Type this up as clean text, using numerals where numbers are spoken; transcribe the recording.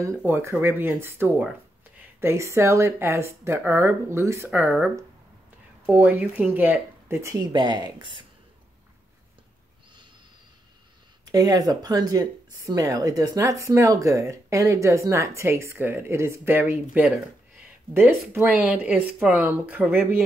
Or Caribbean store. They sell it as the herb, loose herb, or you can get the tea bags. It has a pungent smell. It does not smell good, and it does not taste good. It is very bitter. This brand is from Caribbean.